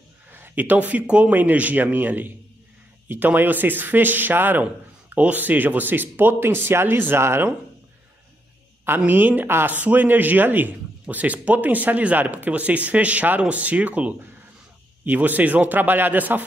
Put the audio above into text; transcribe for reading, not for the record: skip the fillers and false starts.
Então ficou uma energia minha ali. Então aí vocês fecharam, ou seja, vocês potencializaram a sua energia ali. Vocês potencializaram, porque vocês fecharam o círculo e vocês vão trabalhar dessa